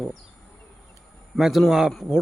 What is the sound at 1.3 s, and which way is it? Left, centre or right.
Speech, centre.